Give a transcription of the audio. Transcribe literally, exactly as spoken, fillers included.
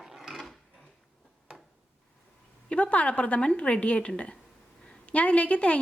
ഇപ്പോൾ പഴപ്രഥമൻ റെഡി ആയിട്ടുണ്ട്. ഞാനിതിലേക്ക് തേങ്ങ